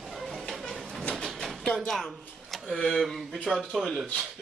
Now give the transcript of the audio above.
Going down. We tried the toilets.